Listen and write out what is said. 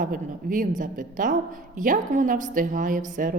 Правильно, він запитав, як вона встигає все.